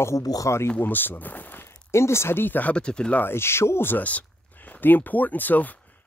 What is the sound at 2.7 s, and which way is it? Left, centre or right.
Speech, centre.